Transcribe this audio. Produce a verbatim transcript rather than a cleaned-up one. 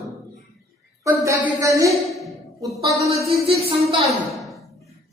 पण त्या ठिकाणी उत्पादनाची जी क्षमता आहे.